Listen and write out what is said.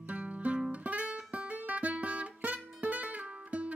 (no speech)